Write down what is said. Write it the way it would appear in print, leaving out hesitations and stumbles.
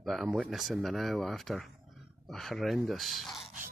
That I'm witnessing now after a horrendous.